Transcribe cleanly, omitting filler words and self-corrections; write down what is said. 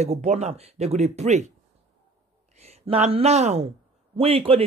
They go burn am, they go dey pray. Na now when you come dey.